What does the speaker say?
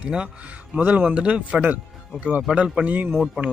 பார்த்தீங்கன்னா முதல்ல வந்துட்டு ஃபெடல், ஓகேவா? பெடல் பண்ணி மோட் பண்ணலாம்.